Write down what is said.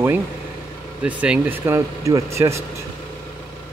They're saying they're gonna do a test.